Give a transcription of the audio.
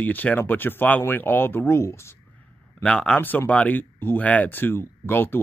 Your channel, but you're following all the rules. Now, I'm somebody who had to go through